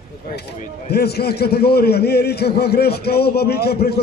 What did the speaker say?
Teška kategorija, nije nikakva greška, oba bika preko.